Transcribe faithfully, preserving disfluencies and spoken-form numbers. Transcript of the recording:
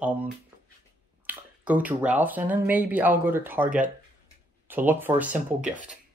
Um, go to Ralph's, and then maybe I'll go to Target to look for a simple gift.